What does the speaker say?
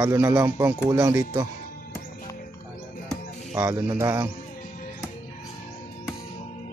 Palo na lang po ang kulang dito. Palo na lang.